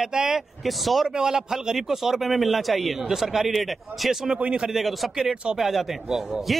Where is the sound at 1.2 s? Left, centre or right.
Centre.